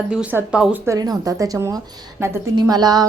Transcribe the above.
दिवसात पाऊस तरी नव्हता त्याच्यामुळं, नाहीतर तिने मला.